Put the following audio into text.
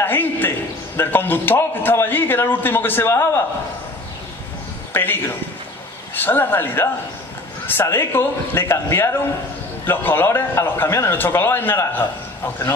La gente, del conductor que estaba allí, que era el último que se bajaba. Peligro. Esa es la realidad. Sadeco le cambiaron los colores a los camiones. Nuestro color es naranja, aunque no.